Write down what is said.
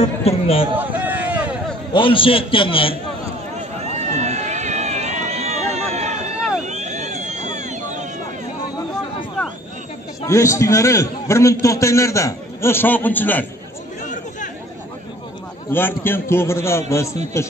Turinglar. Olishayotganlar. Eshitdinglar, bir minut to'xtanglar-da, shovqinchilar. Ularniki ham to'g'rida bo'lsin.